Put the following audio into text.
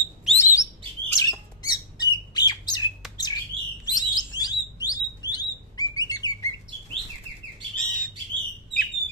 (no speech)